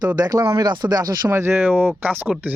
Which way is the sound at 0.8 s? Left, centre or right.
Right.